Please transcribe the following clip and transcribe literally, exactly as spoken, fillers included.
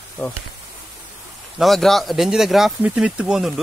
ನಮ್ಮ ಗ್ರಾ ಡೆಂಜಿದ ಗ್ರಾಫ್ ಮಿತ್ತು ಮಿತ್ತು ಪೋಂದುಂಡು.